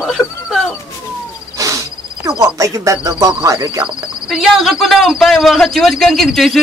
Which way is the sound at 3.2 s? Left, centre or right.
Right.